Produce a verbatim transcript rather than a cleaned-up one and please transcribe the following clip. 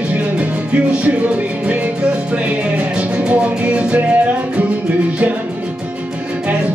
You'll surely make a splash. Or is that a collision? As